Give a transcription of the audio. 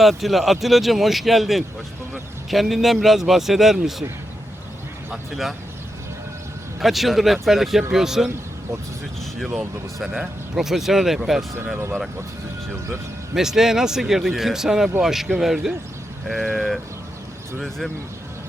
Atilla. Atilla'cığım hoş geldin. Hoş bulduk. Kendinden biraz bahseder misin? Atilla. Kaç yıldır rehberlik Atilla yapıyorsun? 33 yıl oldu bu sene. Profesyonel rehber. Profesyonel olarak 33 yıldır. Mesleğe nasıl girdin? Kim sana bu aşkı verdi? Turizm.